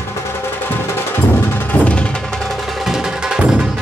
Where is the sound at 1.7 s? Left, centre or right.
Left.